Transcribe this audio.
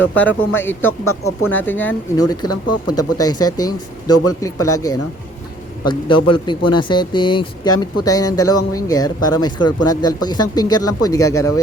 So para po ma-talk back off po natin yan, inulit ko lang po, punta po tayo settings, double click palagi, ano? Pag double click po ng settings, gamit po tayo ng dalawang finger para ma-scroll po natin. Dahil pag isang finger lang po, hindi gagalaw.